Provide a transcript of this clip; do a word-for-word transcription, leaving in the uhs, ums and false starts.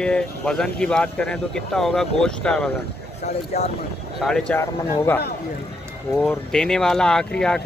वज़न की बात करें तो कितना होगा गोश्त का वज़न? साढ़े चार मन। साढ़े चार मन होगा। और देने वाला आखिरी आखिरी।